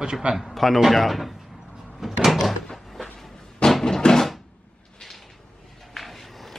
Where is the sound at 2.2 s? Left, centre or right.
Centre.